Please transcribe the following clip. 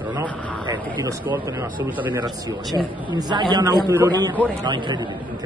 No? Tutti lo ascoltano in assoluta venerazione. Certo. Inzaghi ha un'autoironia, no, incredibile.